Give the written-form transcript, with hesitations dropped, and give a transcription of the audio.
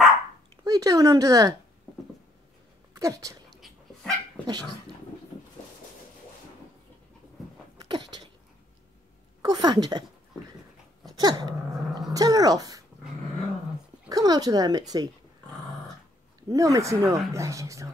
What are you doing under there? Get it, Tilly. There she is. Get it, Tilly. Go find her. Tell her. Tell her off. Come out of there, Mitzi. No, Mitzi, no. There she is.